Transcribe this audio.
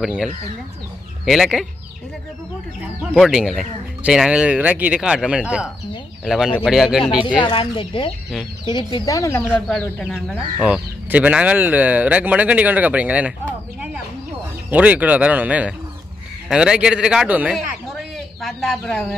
போறீங்க? இலக்கை போட்டீங்களே. சரி, நாங்கள் இறக்கிட்டு காட்டுறோமே. நல்லா வந்து படியாக கண்டிட்டு வந்துட்டு திருப்பி தான் அந்த முதல் பால் விட்டோம் நாங்களா. ஓ சரி, இப்போ நாங்கள் இறக்கு மட்டும் கண்டி கொண்டு இருக்க போறீங்களே என்ன? முருகை கிலோ வரணுமே. நாங்கள் இறக்கி எடுத்துட்டு காட்டுவோமே. முறை வந்தா பிறகு.